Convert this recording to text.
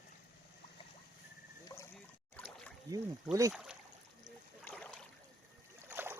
Yun, huli.